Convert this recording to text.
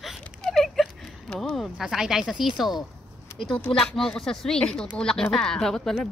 Oh. Sasakay tayo sa seesaw. Itutulak mo ako sa swing, itutulak kita. Dapat pala.